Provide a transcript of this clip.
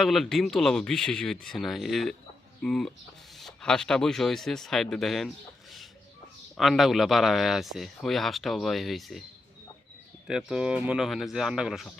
এগুলো ডিম তোলাবো বিশ্বাসই হইতেছে না। এই হাঁসটা বসে হয়েছে সাইডে, দেখেন আন্ডাগুলা বাড়া হয়ে আছে, ওই হাঁসটাও বয় হয়েছে। তো মনে হয় না যে আন্ডাগুলো সব।